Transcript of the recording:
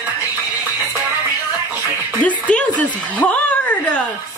This dance is hard.